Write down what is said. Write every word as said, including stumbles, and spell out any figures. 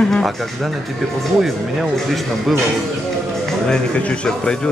А когда на тебе побои, у меня вот лично было, вот, ну, я не хочу, сейчас пройдет.